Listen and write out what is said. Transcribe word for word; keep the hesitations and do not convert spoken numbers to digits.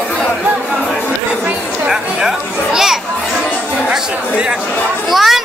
Yeah? Yeah. Action. Action. One.